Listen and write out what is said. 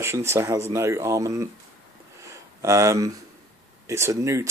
So has no armament. It's a new